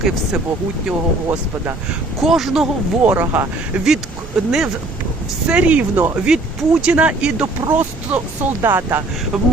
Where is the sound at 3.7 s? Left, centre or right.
Right.